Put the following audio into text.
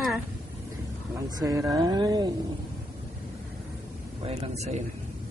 Lăng xê đấy. Quay lăng xê này.